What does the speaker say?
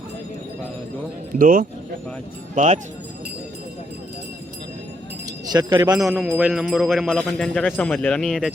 2 5. शेतकरी बांधवांनो, mobile number वगैरे मला पण त्यांच्या काही समजलेला नाही आहे. त्याच्या.